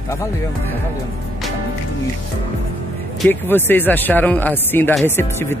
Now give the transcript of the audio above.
Tá valendo, tá valendo. Tá muito bonito. O que vocês acharam assim da receptividade?